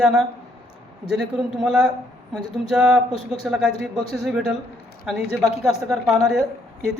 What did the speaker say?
आणा, जेणेकरून तुम्हाला म्हणजे तुमच्या पशुपक्षाला काहीतरी बक्षीसही भेटेल आणि जे बाकी कास्तकार पाहणारे येतील.